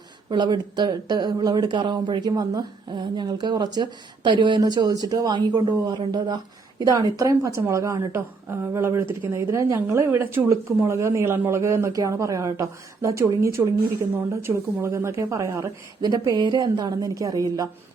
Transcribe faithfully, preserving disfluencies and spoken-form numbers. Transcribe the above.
വിളവെടുത്തിട്ട് വിളവെടുക്കാറാവുമ്പോഴേക്കും വന്ന് ഞങ്ങൾക്ക് കുറച്ച് തരുമോ എന്ന് ചോദിച്ചിട്ട് വാങ്ങിക്കൊണ്ട് പോകാറുണ്ട്. അതാ ഇതാണ് ഇത്രയും പച്ചമുളകാണ് കേട്ടോ വിളവെടുത്തിരിക്കുന്നത്. ഇതിനെ ഞങ്ങൾ ഇവിടെ ചുളുക്കുമുളക്, നീളൻ മുളക് എന്നൊക്കെയാണ് പറയാറ് കേട്ടോ. അതാ ചുളുങ്ങി ചുളുങ്ങിയിരിക്കുന്നതുകൊണ്ട് ചുളുക്കുമുളക് എന്നൊക്കെ പറയാറ്. ഇതിന്റെ പേര് എന്താണെന്ന് എനിക്കറിയില്ല.